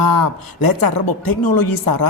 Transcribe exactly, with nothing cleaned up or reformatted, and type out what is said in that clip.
าพ และจัดระบบเทคโนโลยีสาร